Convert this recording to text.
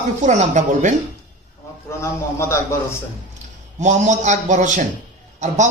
আপনি পুরো নামটা বলবেন। আমার পুরো নাম মোহাম্মদ আকবর হোসেন। মোহাম্মদ আকবর হোসেন। আর বাবা?